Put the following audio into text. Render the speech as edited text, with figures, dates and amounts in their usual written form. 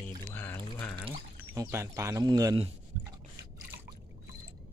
นี่ดูหางดูหางต้องแปลนปลาน้ำเงิน